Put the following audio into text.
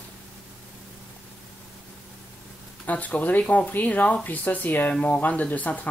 En tout cas, vous avez compris, genre, puis ça, c'est mon run de 230.